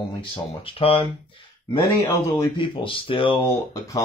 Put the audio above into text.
Only so much time. Many elderly people still